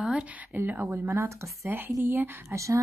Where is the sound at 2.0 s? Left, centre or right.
Right.